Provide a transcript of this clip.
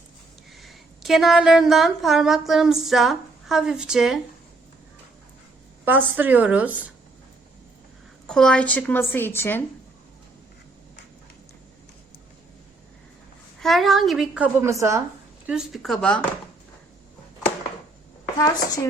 Kenarlarından parmaklarımızla hafifçe bastırıyoruz. Kolay çıkması için. Herhangi bir kabımıza, düz bir kaba ters çeviriyoruz.